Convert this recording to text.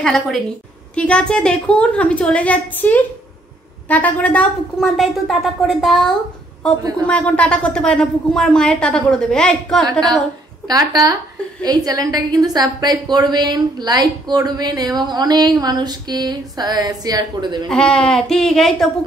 খেলা করে নি। ঠিক আছে, দেখুন আমি চলে যাচ্ছি। টাটা করে দাও পুকুমা, তাই তো টাটা করে দাও। ও পুকুমা এখন টাটা করতে পারে না, পুকুমার মায়ের টাটা করে দেবে। এই কর, টাটা কর। টাটা। এই চ্যানেলটাকে কিন্তু সাবস্ক্রাইব করবেন, লাইক করবেন এবং অনেক মানুষকে শেয়ার করে দেবেন। হ্যাঁ ঠিক, এই তো।